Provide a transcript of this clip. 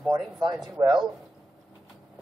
Morning finds you well.